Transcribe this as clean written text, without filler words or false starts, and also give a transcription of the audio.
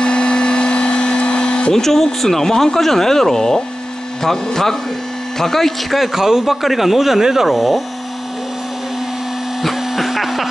音調ボックス生半可じゃないだろ。高い機械買うばっかりが能じゃねえだろ。